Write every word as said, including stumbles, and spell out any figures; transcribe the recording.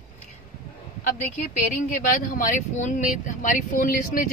अब देखिए, पेयरिंग के बाद हमारे फ़ोन में, हमारी फ़ोन लिस्ट में।